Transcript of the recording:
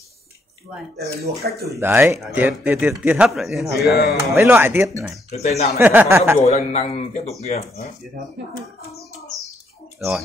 Luộc cách thủy. Đấy, tiết hấp đấy. Mấy loại tiết này. Cái tên nào này có rồi đang tiếp tục kia. Rồi.